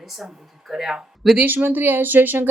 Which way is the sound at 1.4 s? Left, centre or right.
Right.